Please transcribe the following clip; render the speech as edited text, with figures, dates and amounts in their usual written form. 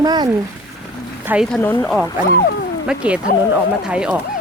มาไถถนนออกอันมาเกตถนนออกมาไถออก